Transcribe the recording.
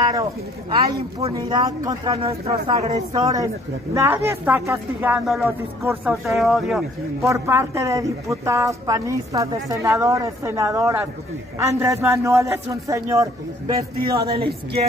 Hay impunidad contra nuestros agresores. Nadie está castigando los discursos de odio por parte de diputadas panistas, de senadores, senadoras. Andrés Manuel es un señor vestido de la izquierda.